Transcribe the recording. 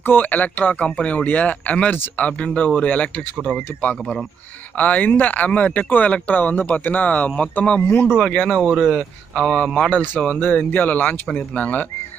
டெக்கோ Electra கம்பெனியுடைய emerge அப்படின்ற ஒரு எலக்ட்ரிக் ஸ்கூட்டரை பற்றி பார்க்க போகிறோம். இந்த டெக்கோ எலக்ட்ரா வந்து பார்த்தீங்கன்னா மொத்தமாக மூன்று வகையான ஒரு மாடல்ஸில் வந்து இந்தியாவில் லான்ச் பண்ணியிருந்தாங்க.